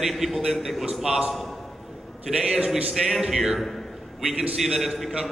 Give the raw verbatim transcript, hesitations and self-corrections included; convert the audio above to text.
Many people didn't think was possible. Today, as we stand here, we can see that it's become